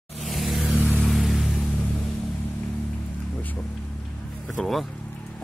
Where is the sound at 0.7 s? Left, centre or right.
Right.